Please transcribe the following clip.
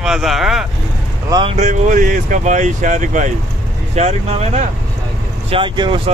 मजा। हाँ, long drive. और ये इसका भाई शारिक भाई, शारिक नाम है ना, शाकिर।